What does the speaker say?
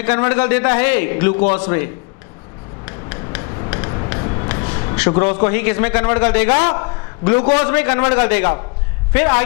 Convert कर देता है? ग्लूकोज में। सुक्रोज को ही किसमें कन्वर्ट कर देगा? ग्लूकोज में कन्वर्ट कर देगा। फिर।